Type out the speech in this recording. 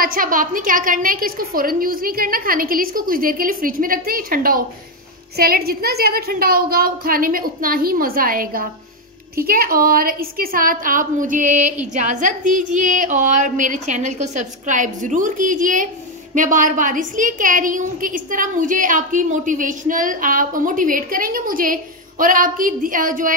अच्छा, अब आपने क्या करना है कि इसको फ़ौरन यूज़ नहीं करना खाने के लिए, इसको कुछ देर के लिए फ्रिज में रखते हैं, ठंडा हो। सैलेड जितना ज़्यादा ठंडा होगा खाने में उतना ही मज़ा आएगा, ठीक है। और इसके साथ आप मुझे इजाज़त दीजिए और मेरे चैनल को सब्सक्राइब ज़रूर कीजिए। मैं बार बार इसलिए कह रही हूँ कि इस तरह मुझे आपकी मोटिवेशनल, आप मोटिवेट करेंगे मुझे, और आपकी जो है।